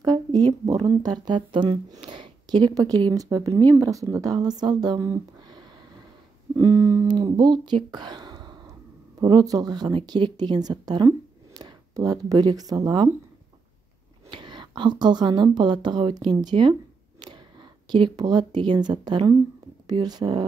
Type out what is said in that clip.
И мұрын тартатын. Керек па, керек емес па, білмеймін, бірақ сонда да ала салдым. Бұл тек родзалға ғана керек деген заттарым. Бұларды бөлек салам. Ал қалғаны палатаға өткенде керек болады деген заттарым бұйырса.